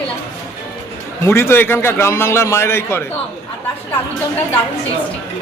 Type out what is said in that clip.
মুড়ি তো এখানকার গ্রাম বাংলার মায়েরাই করে। আর তার সাথে আলুর দমটাও দারুণ টেস্টি।